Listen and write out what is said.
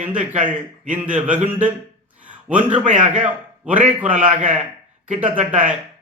இந்துக்கள் இந்து வெகுண்டு ஒன்றுமையாக ஒரே குரலாக கிட்டத்தட்ட